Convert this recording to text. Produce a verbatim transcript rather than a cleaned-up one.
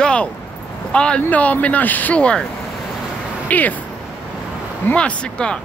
Yo, all know me not sure if Masicka.